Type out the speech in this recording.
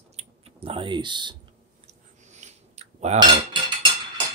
Nice. Wow.